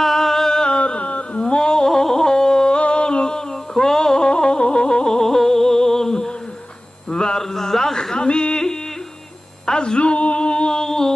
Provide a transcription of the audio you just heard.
مل کن، ور زخمی از او.